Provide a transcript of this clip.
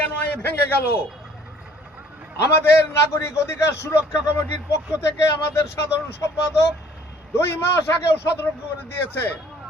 কেন ভেঙে গেল? আমাদের নাগরিক অধিকার সুরক্ষা কমিটির পক্ষ থেকে আমাদের সাধারণ সম্পাদক 2 মাস আগেও সতর্ক করে দিয়েছে।